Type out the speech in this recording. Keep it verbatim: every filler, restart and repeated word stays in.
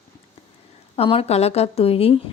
আমার কালাকাঁদ তৈরি।